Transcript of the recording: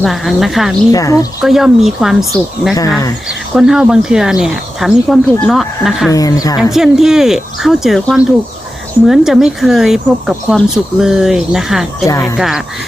หวางนะคะ มีทุกข์ก็ย่อมมีความสุขนะคะ ค่ะ คนเฮาบางเทือเนี่ยถ้ามีความทุกข์เนาะนะคะ แม่นค่ะ อย่างเช่นที่เฮาเจอความทุกข์เหมือนจะไม่เคยพบกับความสุขเลยนะคะ แต่ จ้ะ กะ